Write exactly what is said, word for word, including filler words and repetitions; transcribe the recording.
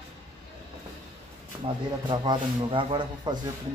Madeira travada no lugar. Agora eu vou fazer o primeiro.